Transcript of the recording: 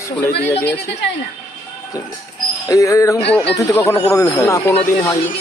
স্কুলে দিয়ে গিয়েছি। এরকম অতীতে কখনো কোনোদিন হয়? না, কোনো দিন হয়নি।